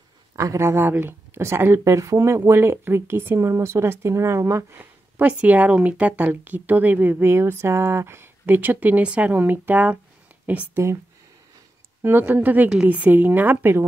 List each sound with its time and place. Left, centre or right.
0.4 s speech: right
4.6 s speech: right
10.7 s speech: right
12.0 s speech: right